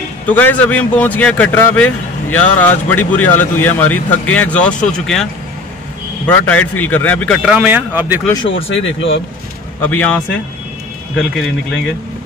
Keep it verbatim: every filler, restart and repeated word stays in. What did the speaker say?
तो गाइस अभी हम पहुंच गए हैं कटरा पे। यार आज बड़ी बुरी हालत हुई है हमारी, थक गए हैं, एग्जॉस्ट हो चुके हैं, बड़ा टायर्ड फील कर रहे हैं। अभी कटरा में है, आप देख लो शोर से ही देख लो। अब अभी यहाँ से घर के लिए निकलेंगे।